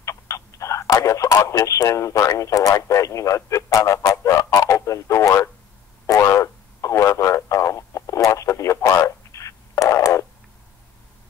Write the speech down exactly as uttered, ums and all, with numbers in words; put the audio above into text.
I guess, auditions or anything like that. You know, it's, it's kind of like a, a open door for whoever um, wants to be a part. Uh,